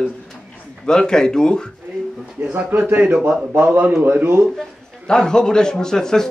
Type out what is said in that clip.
Velký duch je zakletý do balvanu ledu, tak ho budeš muset.